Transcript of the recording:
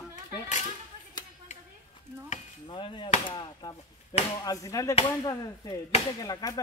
No, ese ya está. Pero al final de cuentas, dice que la carta.